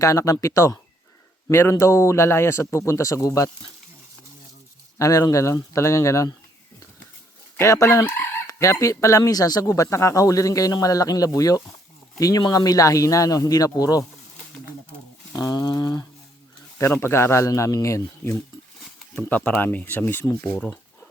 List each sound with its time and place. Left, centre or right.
0.0 s speech: left
4.9 s speech: left
7.6 s speech: left
15.3 s speech: left
16.7 s speech: left
19.1 s speech: centre